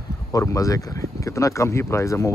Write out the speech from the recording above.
और मज़े करें। कितना कम ही प्राइस है।